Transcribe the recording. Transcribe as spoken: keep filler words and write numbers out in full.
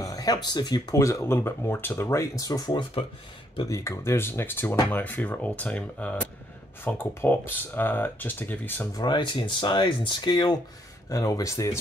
Uh, helps if you pose it a little bit more to the right and so forth, but, but there you go. There's next to one of my favorite all-time uh, Funko Pops, uh, just to give you some variety in size and scale, and obviously it's